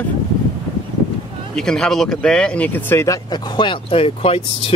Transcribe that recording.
You can have a look at there and you can see that equates